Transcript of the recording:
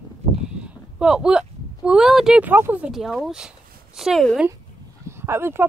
But we will do proper videos soon, like with proper.